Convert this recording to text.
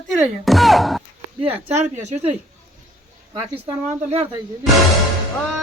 જતી રહી. 2000 ભેંસો થઈ. પાકિસ્તાન વાળા તો લેર થઈ ગઈ.